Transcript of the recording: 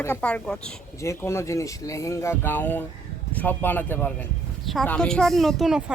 টাকা পার গজ। যে কোনো জিনিস, লেহেঙ্গা, গাউন সব বানাতে পারবেন। সার্থ ছোঁয়ার নতুন অফার।